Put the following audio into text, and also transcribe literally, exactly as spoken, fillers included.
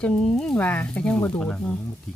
จนว่าก็ยังบ่ดูด ยังบ่ทิ้ง